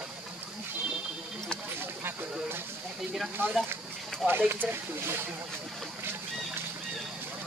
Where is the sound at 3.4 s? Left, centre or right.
Right.